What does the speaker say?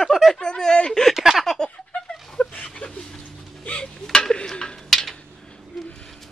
Away from me! Ow!